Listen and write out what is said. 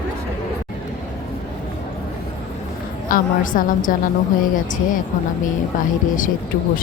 আমার সালাম জানানো হয়ে গেছে, এখন আমি বাহিরে এসে একটু বসে।